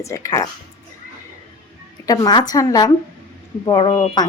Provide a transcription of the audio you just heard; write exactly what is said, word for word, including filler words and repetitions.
যায় খারাপ। একটা মাছ আনলাম, বড়।